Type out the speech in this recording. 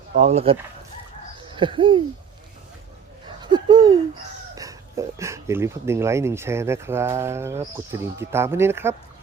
ออกแล้วก็ อย่าลืมครับ1ไลค์1แชร์นะครับ กดกระดิ่งติดตามให้ด้วยนะครับ